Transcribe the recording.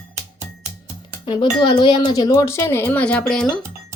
અને બધું આ લોયામાં જે લોટ છે ને એમાં જ આપણે એનું.